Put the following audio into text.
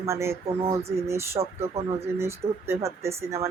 মানে কোনো জিনিস শক্ত কোনো জিনিস ধরতে পারতেছি না। মানে।